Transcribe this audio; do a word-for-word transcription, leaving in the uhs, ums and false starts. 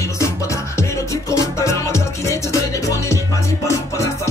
सम्पदा, मेरो गीतको अन्तरामा झल्किनेछ जहिले पनि नेपाली परम्परा।